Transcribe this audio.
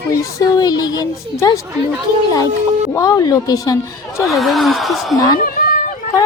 So elegance, just looking like wow location. চলো এবার মিষ্টি স্নান।